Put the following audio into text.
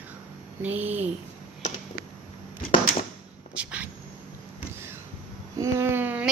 นี่